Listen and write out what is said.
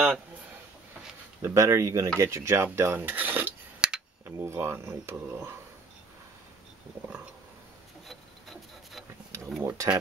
The better you're going to get your job done and move on. Let me put a little more tap.